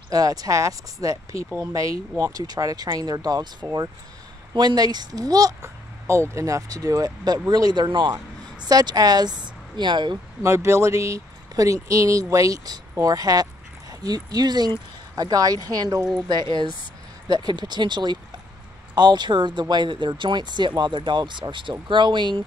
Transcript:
tasks that people may want to try to train their dogs for when they look old enough to do it, but really they're not, such as, you know, mobility, putting any weight or using a guide handle that can potentially alter the way that their joints sit while their dogs are still growing.